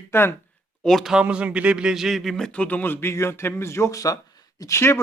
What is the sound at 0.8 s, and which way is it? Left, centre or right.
Speech, centre.